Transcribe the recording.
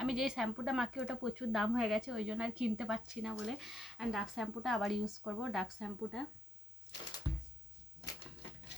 আমি যেই শ্যাম্পুটা মাখি ওটা প্রচুর দাম হয়ে গেছে, ওই জন্য আর কিনতে পারছি না বলে আমি ডাভ শ্যাম্পুটা আবার ইউজ করবো। ডাভ শ্যাম্পুটা।